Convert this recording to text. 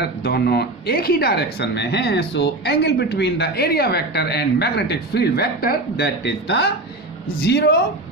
दोनों एक ही डायरेक्शन में हैं, so angle between the area vector and magnetic field vector, that is the zero.